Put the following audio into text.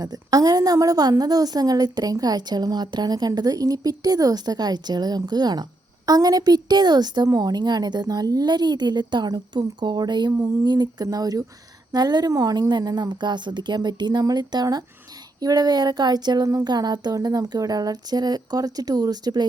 അങ്ങനെ നമ്മൾ വന്ന ദിവസങ്ങളിൽ ഇത്രയും കാഴ്ചകൾ മാത്രമാണ് കണ്ടത്. ഇനി പിറ്റേ ദിവസത്തെ കാഴ്ചകൾ നമുക്ക് കാണാം. അങ്ങനെ പിറ്റേ ദിവസത്തെ മോർണിംഗ് ആണിത്. നല്ല രീതിയിൽ തണുപ്പും കോടയും മുങ്ങി നിൽക്കുന്ന ഒരു നല്ലൊരു മോർണിംഗ് തന്നെ നമുക്ക് ആസ്വദിക്കാൻ പറ്റി. നമ്മളിത്തവണ ഇവിടെ വേറെ കാഴ്ചകളൊന്നും കാണാത്തതുകൊണ്ട് നമുക്കിവിടെയുള്ള ചില കുറച്ച് ടൂറിസ്റ്റ് പ്ലേസ്.